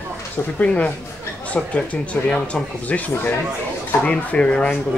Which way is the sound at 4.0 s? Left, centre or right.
Centre.